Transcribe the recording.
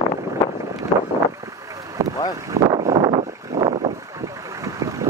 What?